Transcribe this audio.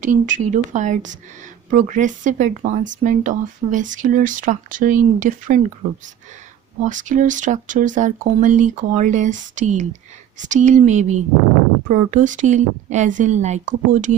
In pteridophytes, progressive advancement of vascular structure in different groups. Vascular structures are commonly called as stele. Stele may be protostele as in Lycopodium.